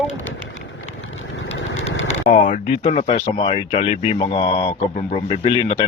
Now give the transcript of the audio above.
Dito na tayo sa may Jollibee, mga kabrum-brum. Bibili na tayo.